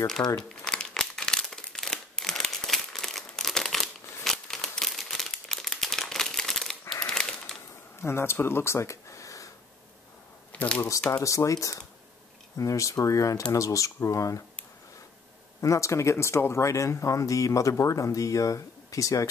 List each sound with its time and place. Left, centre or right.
0.0 s speech: centre
0.4 s crumpling: centre
7.1 s a sound: centre
8.0 s speech: left
10.5 s shuffling cards: centre
11.1 s speech: left
15.6 s speech: left